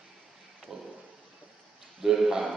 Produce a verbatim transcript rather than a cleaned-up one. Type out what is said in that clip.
เดินผ่าน